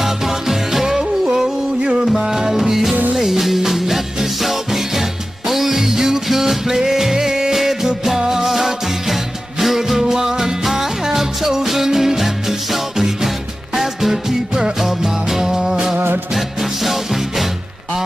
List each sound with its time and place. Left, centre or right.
0.0 s music: centre
14.8 s music: centre
16.3 s music: centre